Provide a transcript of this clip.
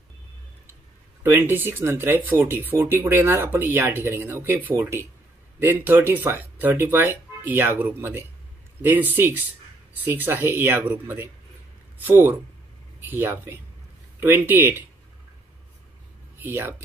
26 नंतर आहे 40. 40 कुठे येणार? आपण या ठिकाणी घेणार. Okay, 40. Then 35, 35 या ग्रुपमध्ये. Then 6, 6 आहे या ग्रुपमध्ये. 4 या पे, 28 या पे.